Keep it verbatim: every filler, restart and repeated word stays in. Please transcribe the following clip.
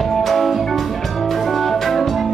(no speech)